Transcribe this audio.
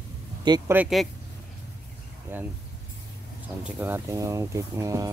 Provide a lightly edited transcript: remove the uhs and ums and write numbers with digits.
Cake pre, cake. Yan. Sound check na natin yung cake na.